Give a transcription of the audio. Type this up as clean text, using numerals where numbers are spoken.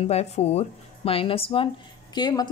By 4 minus 1 के। मतलब।